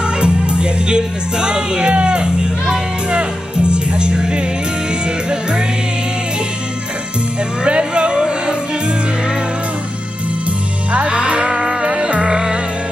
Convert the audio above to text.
You have to do it in the style of Louis Armstrong now. I see the green and red roses too. I see them.